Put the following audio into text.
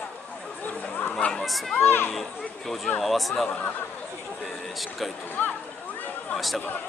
まあまあそこに標準を合わせながら、しっかりと、明日から。